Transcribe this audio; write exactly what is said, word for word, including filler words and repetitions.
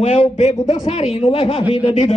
É o bebo dançarino, leva a vida de